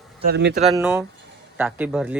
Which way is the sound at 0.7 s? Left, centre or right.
Centre.